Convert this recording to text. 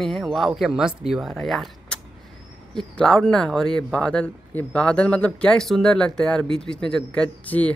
है। वाह क्या मस्त व्यू आ रहा है यार, ये क्लाउड ना और ये बादल मतलब क्या ही सुंदर लगता है यार। बीच बीच में जो गच्ची।